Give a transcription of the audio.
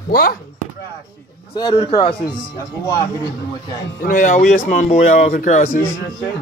What? Crosses. So you do the crosses? That's what walk it more time. You know you're a waste man boy, you walk with crosses.